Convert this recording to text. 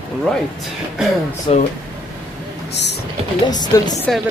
Right, so less than 7